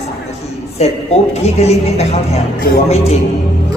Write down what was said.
3 นาที เสร็จปุ๊บพี่ก็รีบวิ่งไปเข้าแถวหรือว่าไม่จริง